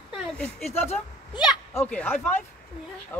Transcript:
Is dat hem? Ja. Oké, high five? Ja.